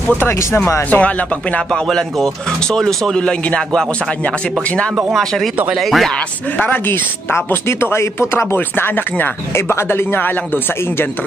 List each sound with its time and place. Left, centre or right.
0.3 s speech: left
0.8 s speech: left
1.7 s speech: centre
3.2 s speech: centre
5.1 s speech: centre
6.5 s speech: left
6.9 s speech: left
8.5 s a man's voice: left
9.5 s a man's voice: left